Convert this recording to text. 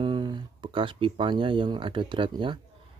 Bekas pipanya yang ada dratnya.